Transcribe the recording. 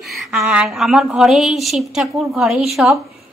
আর আমার ঘরেই শিব ঠাকুর, ঘরেই সব।